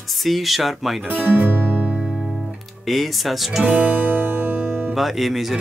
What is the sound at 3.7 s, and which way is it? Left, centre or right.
Music, right.